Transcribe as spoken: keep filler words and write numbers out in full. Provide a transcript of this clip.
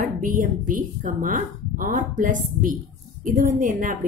B M P comma R plus B. இது வந்து என்ன?